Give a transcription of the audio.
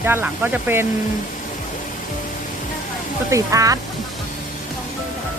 ด้านหลังก็จะเป็น street art.